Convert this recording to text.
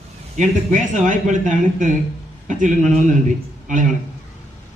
எனக்கு பேச வாய்ப்பளித்த அனைத்து கட்சிகளுக்கும் நன்றி. மாலை வணக்கம்.